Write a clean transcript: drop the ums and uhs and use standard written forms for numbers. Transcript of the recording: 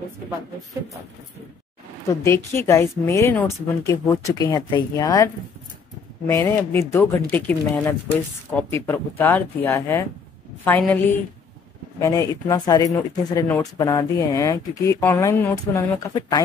उसके बाद में फिर बात करती हूँ। तो देखिए गाइस, मेरे नोट्स बन के हो चुके हैं तैयार। मैंने अपनी 2 घंटे की मेहनत को इस कॉपी पर उतार दिया है। फाइनली मैंने इतने सारे नोट्स बना दिए हैं, क्योंकि ऑनलाइन नोट्स बनाने में काफ़ी टाइम।